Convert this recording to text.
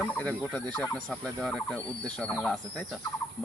এটা গোটা দেশে আপনার সাপ্লাই দেওয়ার একটা উদ্দেশ্য আপনার আছে, তাই তো?